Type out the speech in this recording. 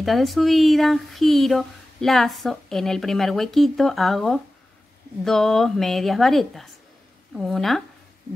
De subida, giro, lazo, en el primer huequito hago dos medias varetas, una,